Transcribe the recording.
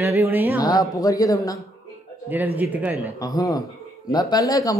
भी उ'नें में आपूं करियै देई ओड़ना। जेल्लै तूं जित्तगा जेल्लै। हां, में पैह्लें गै कम्म।